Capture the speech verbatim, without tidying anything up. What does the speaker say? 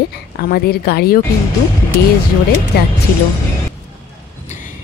আমাদের গাড়িও কিন্তু বেশ জোরে যাচ্ছিল।